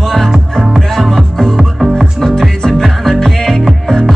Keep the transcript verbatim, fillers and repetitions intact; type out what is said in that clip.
Прямо в губы, внутри тебя наклейка.